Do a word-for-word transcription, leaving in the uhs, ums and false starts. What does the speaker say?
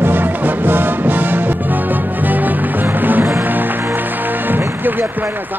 元気よくやってまいりました。